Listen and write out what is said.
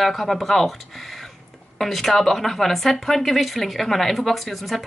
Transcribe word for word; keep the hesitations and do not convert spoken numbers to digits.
Euer Körper braucht. Und ich glaube auch nach meiner Setpoint-Gewicht, verlinke ich euch mal in der Infobox, wie zum Setpoint.